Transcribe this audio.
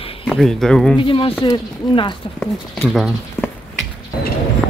Videu. Vidimo se u nastavku. Da.